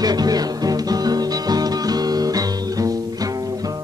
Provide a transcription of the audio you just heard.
FM.